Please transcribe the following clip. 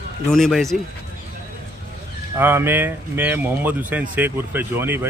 જોનીભાઈ સિંહ. હા, મેં મોહમ્મદ હુસૈન શેખ ઉર્ફે જોનીભાઈ.